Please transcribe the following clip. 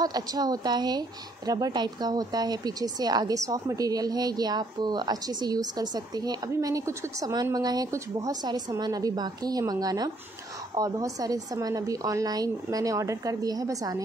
बहुत अच्छा होता है, रबर टाइप का होता है, पीछे से आगे सॉफ्ट मटेरियल है, ये आप अच्छे से यूज़ कर सकते हैं। अभी मैंने कुछ कुछ सामान मंगाए हैं, कुछ बहुत सारे सामान अभी बाकी हैं मंगाना और बहुत सारे सामान अभी ऑनलाइन मैंने ऑर्डर कर दिया है, बस आने।